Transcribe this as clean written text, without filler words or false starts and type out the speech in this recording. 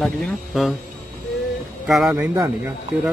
لگ جے نا۔ ہاں۔ کالا لہندا نہیں گا تیرا۔